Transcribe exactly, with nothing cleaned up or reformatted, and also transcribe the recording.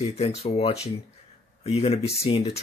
Thanks for watching. Are you gonna be seeing the